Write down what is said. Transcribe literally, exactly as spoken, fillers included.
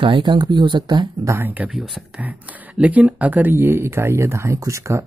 इकाई का अंक भी हो सकता है, दहाई का भी हो सकता है। लेकिन अगर ये इकाई या दहाई कुछ का।